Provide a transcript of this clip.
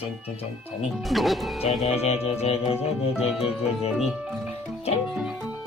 제니 제제제제제제제제제제제니 짠.